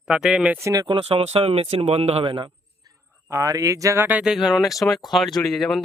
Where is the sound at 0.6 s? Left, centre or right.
Right.